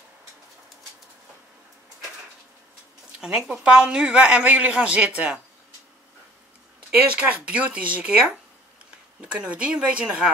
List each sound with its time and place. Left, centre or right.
3.2 s a woman's voice: centre
7.1 s a woman's voice: centre